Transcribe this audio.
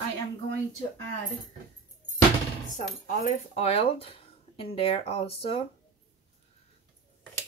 I am going to add some olive oil in there also.